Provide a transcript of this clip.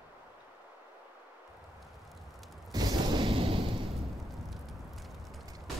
(no speech)